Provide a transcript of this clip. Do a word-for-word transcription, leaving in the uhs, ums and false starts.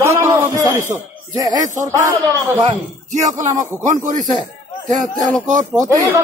ক'ব বিচাৰিছো যে এই চৰকাৰ বা যিসকলে আমাক শোষণ কৰিছে, তেওঁলোকৰ প্ৰতি।